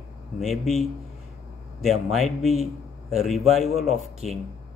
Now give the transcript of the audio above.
Maybe there might be a revival of King.